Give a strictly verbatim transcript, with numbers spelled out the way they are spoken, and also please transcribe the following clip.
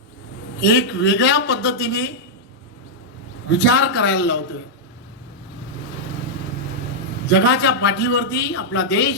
एक वेगळ्या पद्धतीने विचार करायला लावतोय. जगाच्या पाठीवरती आपला देश.